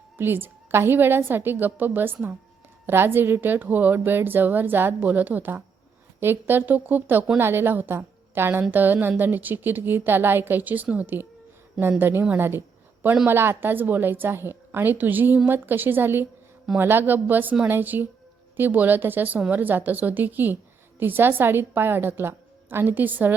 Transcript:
Please काही वेळांसाठी गप्प बस ना. राज इरिटेट होत बेडजवळ जात बोलत होता. एकतर तो खूप थकून आलेला होता, त्यानंतर नंदनीची किरकिर त्याला ऐकायचीच नव्हती. नंदनी म्हणाली, पण मला आताच बोलायचं आहे आणि तुझी हिंमत कशी झाली मला गप्प बस म्हणायची? ती बोलत त्याच्यासमोर जातच होती की तिचा साडीत पाय अडकला आणि ती सरळ.